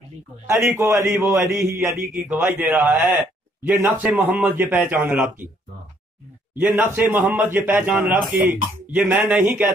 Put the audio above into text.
अली को अली, वो अली ही अली की गवाही दे रहा है। ये नफ्स मोहम्मद ये पहचान रब की, ये नफ्स मोहम्मद ये पहचान रब की, ये मैं नहीं कहता।